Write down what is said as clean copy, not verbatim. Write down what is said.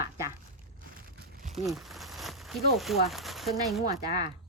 จ้ะ นี่ กิโลกว่าเครื่องในงัวจ้า